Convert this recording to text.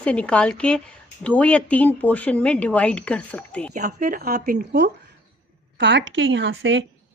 से निकाल के 2 या 3 पोर्शन में डिवाइड कर सकते हैं, या फिर आप इनको काट के यहाँ से।